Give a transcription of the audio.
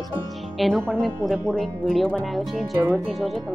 છે. એનો પણ મેં પૂરેપૂરો એક વિડીયો બનાવ્યો છે, જરૂરથી જોજો.